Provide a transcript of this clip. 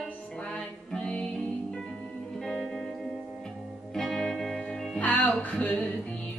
Like me. How could you?